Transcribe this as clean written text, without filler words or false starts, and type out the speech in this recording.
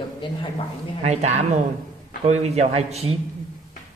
Đến 27 mới 28 thôi. Có cái video 29.